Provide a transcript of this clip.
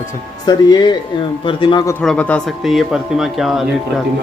अच्छा सर, ये प्रतिमा को थोड़ा बता सकते हैं, ये प्रतिमा क्या रेट का?